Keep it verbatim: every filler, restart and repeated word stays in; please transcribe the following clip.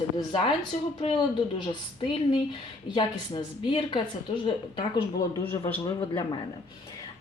Дизайн цього приладу дуже стильний, якісна збірка, це також було дуже важливо для мене.